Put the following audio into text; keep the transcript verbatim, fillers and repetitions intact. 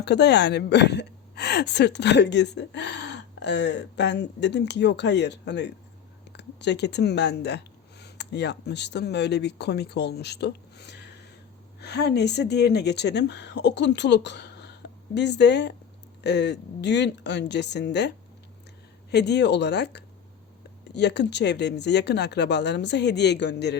Arkada yani böyle sırt bölgesi. Ee, ben dedim ki yok hayır, hani ceketim bende yapmıştım. Böyle bir komik olmuştu. Her neyse, diğerine geçelim. Okuntuluk. Biz de e, düğün öncesinde hediye olarak yakın çevremize, yakın akrabalarımıza hediye göndeririz.